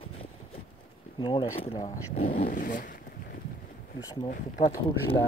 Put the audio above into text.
Non, là je peux la, tu vois, doucement. Faut pas trop que je la.